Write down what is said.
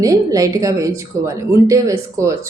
లైట్గా వేయించుకోవాలి. ఉంటే వేసుకోవచ్చు.